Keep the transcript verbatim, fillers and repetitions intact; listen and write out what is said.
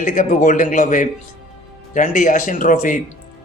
Cup golden glove, രണ്ട് Yashin trophy.